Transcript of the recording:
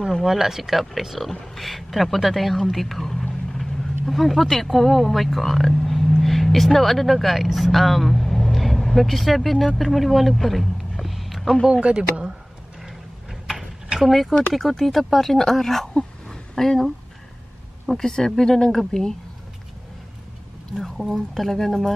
Wala si Capri Sun. Tara, punta tayo ng Home Depot. Ang puti ko. Oh my God. It's now, ano na guys, magsi-7 na, pero maliwanag pa rin. Ang bongga, di ba? Kumikuti-kutita pa rin ang araw. Ayan, oh. Magsi-7 na ng gabi. Naku, talaga naman.